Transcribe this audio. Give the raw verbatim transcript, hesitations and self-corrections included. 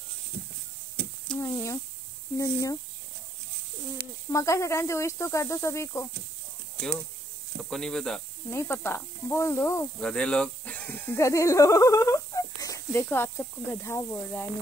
Nannu Nannu, Makar Sankranti wish तो कर दो सभी को। क्यों सबको नहीं पता? नहीं पता, बोल दो। गधे लोग। गधे लोग। देखो आप सबको गधा बोल रहा है।